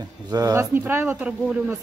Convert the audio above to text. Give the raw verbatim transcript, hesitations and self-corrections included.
За... У нас не правила торговли, у нас.